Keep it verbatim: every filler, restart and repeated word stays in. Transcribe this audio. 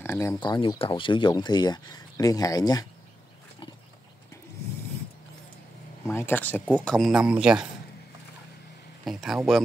Anh em có nhu cầu sử dụng thì liên hệ nhé. Máy cắt xe cuốc không năm ra. Này, tháo bơm.